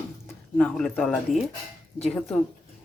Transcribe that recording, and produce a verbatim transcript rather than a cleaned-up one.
না হলে তলা দিয়ে, যেহেতু।